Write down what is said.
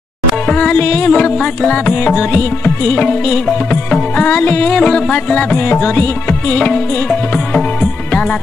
आले मोर फाटला भेजरी, आले मोर फाटला भेजरी। डाला।